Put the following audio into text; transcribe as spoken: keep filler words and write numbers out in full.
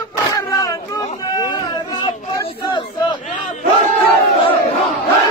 Baranın.